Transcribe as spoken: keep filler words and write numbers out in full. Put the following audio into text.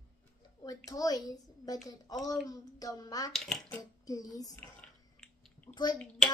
With toys, but it all automatically put.